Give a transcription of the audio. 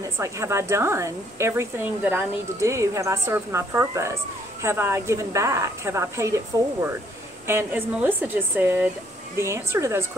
It's like, have I done everything that I need to do? Have I served my purpose? Have I given back? Have I paid it forward? And as Melissa just said, the answer to those